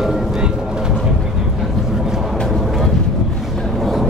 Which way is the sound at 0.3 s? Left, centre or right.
Centre.